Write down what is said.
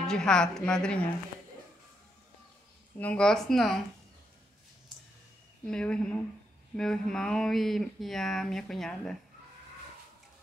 De rato, madrinha. Não gosto, não. Meu irmão e a minha cunhada.